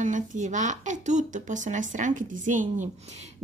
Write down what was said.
Nativa è tutto, possono essere anche disegni.